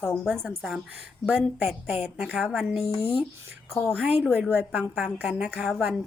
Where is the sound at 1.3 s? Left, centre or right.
Right.